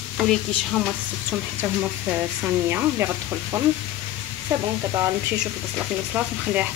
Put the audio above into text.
و les quiches هما ستفتهم حتى هما في الصينية اللي غتدخل الفرن. C'est bon، دابا نمشي نشوف البصله فين وصلات ونخليها.